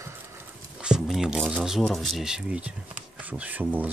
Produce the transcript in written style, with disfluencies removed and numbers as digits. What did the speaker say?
Чтобы не было зазоров здесь, видите, чтобы все было.